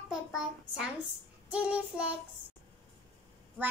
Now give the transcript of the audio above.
Pepper, some chili flakes.